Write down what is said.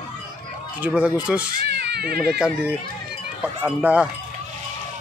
17 Agustus kemerdekaan di tempat Anda.